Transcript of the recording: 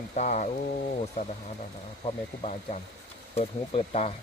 ตา โอ้ สาธุ พ่อแม่ครูบาอาจารย์ เปิดหูเปิดตา